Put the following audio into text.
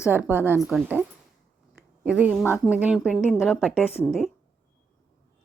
సరిపోదు అనుకుంటే ఇది మాకు మిగిలిన పిండి ఇందులో పట్టేసింది.